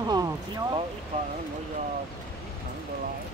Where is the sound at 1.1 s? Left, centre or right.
Right.